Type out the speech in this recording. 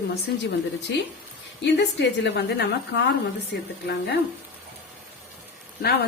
மசிஞ்சு வந்துருச்சு. இந்த ஸ்டேஜில் வந்து நம்ம காரம் வந்து சேர்த்துக்கலாங்க. நான்